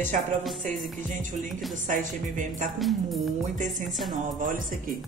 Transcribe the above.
Deixar pra vocês aqui, gente, o link do site MVM tá com muita essência nova. Olha isso aqui.